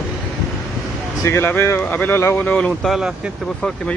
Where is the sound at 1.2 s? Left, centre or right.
Left.